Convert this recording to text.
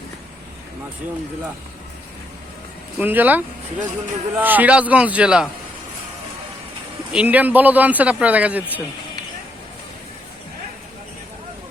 কোন জেলা? সিরাজগঞ্জ জেলা। ইন্ডিয়ান বলদ আনছেন আপনারা, দেখা যাচ্ছে।